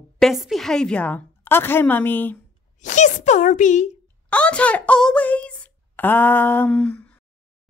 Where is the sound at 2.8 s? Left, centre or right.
Left.